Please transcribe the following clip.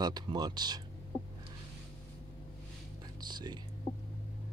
Not much. Let's see.